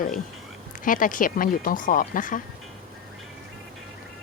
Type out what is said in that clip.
ย ให้ตะเข็บมันอยู่ตรงขอบนะคะ